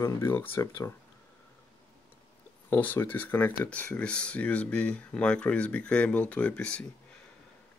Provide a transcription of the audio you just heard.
Bill acceptor. Also it is connected with USB, micro USB cable to a PC.